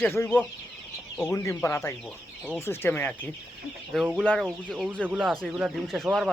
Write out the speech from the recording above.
শেষ হইব, ওগুন ডিম পাড়া থাকব, ও সিস্টেমে আর কি। তো ওগুলার ও যেগুলো আছে, এগুলা ডিম শেষ হওয়ার।